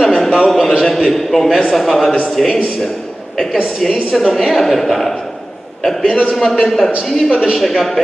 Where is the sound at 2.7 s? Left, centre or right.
Centre.